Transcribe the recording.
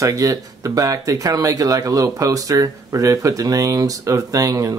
I get the back, they kind of make it like a little poster where they put the names of the thing and